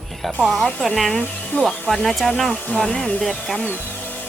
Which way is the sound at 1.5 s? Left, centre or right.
Left.